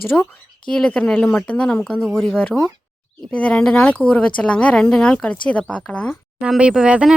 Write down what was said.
கீழே இருக்கிற நெல் மட்டும்தான் நமக்கு வந்து ஊறி வரும். இப்போ இதை 2 நாளைக்கு ஊற வச்சிடலாங்க. 2 நாள் கழித்து இதை பார்க்கலாம். நம்ம இப்போ விதை.